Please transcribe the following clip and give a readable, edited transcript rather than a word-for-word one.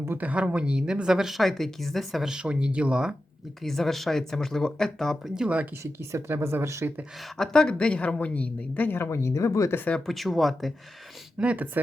Бути гармонійним, завершайте якісь несовершені діла, який завершається, можливо, етап, діла якісь треба завершити. А так, день гармонійний, день гармонійний. Ви будете себе почувати. Знаєте, це.